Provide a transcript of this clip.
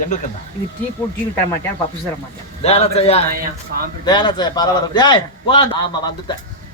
எங்களுக்கு என்ன? இது டீ கூட டீ தர மாட்டேன், பப்புசு தர மாட்டேன். வேலை செய்யா, வேலை செய்ய, பரவாயில்ல. டேய் போ. ஆமா வந்துட்டேன்.